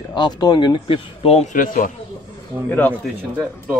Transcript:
Hafta 10 günlük bir doğum süresi var. Bir hafta içinde.